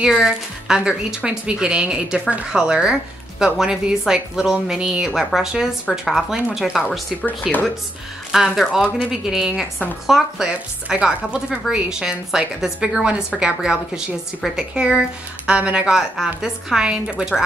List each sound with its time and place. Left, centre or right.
0.1 s a woman's voice: centre
5.9 s a woman's voice: centre